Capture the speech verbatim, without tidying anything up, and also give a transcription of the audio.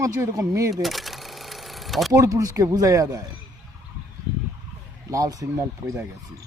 এরকম মেয়েদের অপর পুরুষকে বুঝাইয়া দেয়, লাল সিগন্যাল পইরা গেছে।